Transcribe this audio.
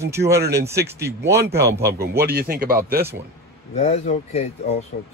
261 pound pumpkin. What do you think about this one? That's okay also.